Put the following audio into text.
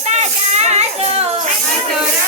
જાજો. મધુર.